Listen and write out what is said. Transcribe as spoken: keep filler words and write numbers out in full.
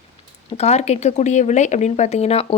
Car கேட்கக்கூடிய விலை அப்படின்னு பார்த்தீங்கன்னா.